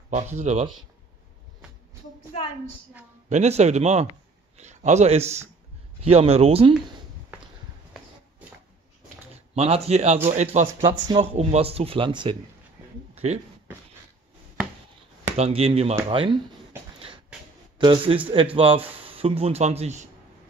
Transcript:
Bahçesi de var. Çok güzelmiş ya. Ben de sevdim ha. Also hier haben wir Rosen. Man hat hier also etwas Platz noch, um was zu pflanzen. Okay. Dann gehen wir mal rein. Das ist etwa 25.